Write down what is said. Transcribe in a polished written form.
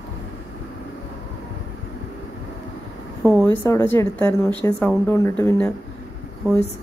Voice അവിടെ വെച്ച് എടുത്തായിരുന്നു, പക്ഷേ സൗണ്ട് കൊണ്ടിട്ട് പിന്നെ വോയിസ്.